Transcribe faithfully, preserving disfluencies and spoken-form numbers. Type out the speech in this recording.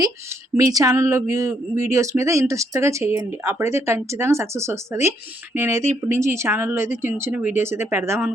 మీ ఛానల్లో view videos మీద ఇంట్రెస్ట్గా చేయండి. అప్పుడైతే ఖచ్చితంగా సక్సెస్ వస్తుంది. నేనైతే ఇప్పటి నుంచి ఈ ఛానల్లో అయితే చిన్న చిన్న వీడియోస్ అయితే పెడదాం.